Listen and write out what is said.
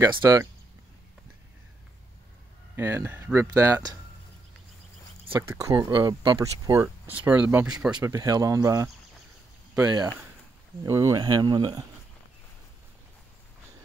Got stuck and ripped that. It's like the core, bumper support. It's part of the bumper support's supposed to be held on by. But yeah, we went ham with it.